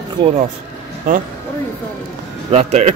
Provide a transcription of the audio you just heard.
Cool it off. Huh? What are you filming? Right there.